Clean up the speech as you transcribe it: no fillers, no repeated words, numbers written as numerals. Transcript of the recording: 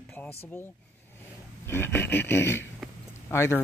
Possible. Either.